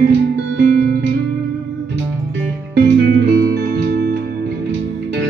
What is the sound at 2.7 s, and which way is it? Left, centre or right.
Music, right.